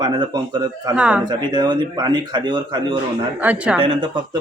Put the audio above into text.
पाण्याचा पंप करत चालू करण्यासाठी. त्यामध्ये पाणी खालीवर खालीवर होणार. त्यानंतर फक्त.